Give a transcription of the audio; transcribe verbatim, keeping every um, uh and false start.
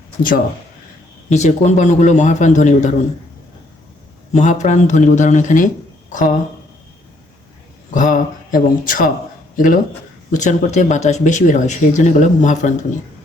জ। নিচের কোন বর্ণগুলো মহাপ্রাণ ধ্বনির উদাহরণ? মহাপ্রাণ ধ্বনির উদাহরণ এখানে খ, ঘ এবং ছ। এগুলো উচ্চারণ করতে বাতাস বেশি বের হয়, সেই জন্য এগুলো মহাপ্রাণ ধ্বনি।